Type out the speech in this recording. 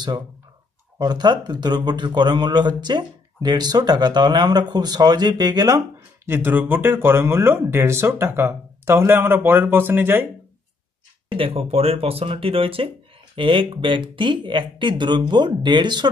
অর্থাৎ দ্রব্যটির ক্রয় মূল্য হচ্ছে 150 টাকা। তাহলে আমরা খুব সহজেই পেয়ে গেলাম যে দ্রব্যটির ক্রয় মূল্য 150 টাকা। তাহলে আমরা পরের প্রশ্নে যাই। দেখো, পরের প্রশ্নটি রয়েছে, এক ব্যক্তি একটি দ্রব্য 150